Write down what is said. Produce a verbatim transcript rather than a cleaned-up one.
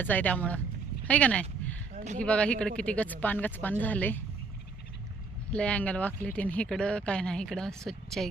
आहे त्यामुळं, आहे का नाही? तर ही बघा, इकडं किती गचपान गचपान झाले, लय अँगल वाकले ते. इकडं काय नाही, इकडं स्वच्छ आहे.